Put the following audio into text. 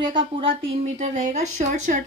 पूरे का पूरा 3 मीटर रहेगा। शर्ट